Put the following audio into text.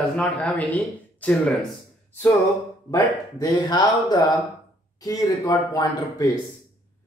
Does not have any children. So, but they have the key record pointer pairs.